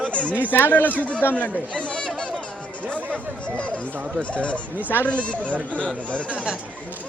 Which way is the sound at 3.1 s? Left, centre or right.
Left.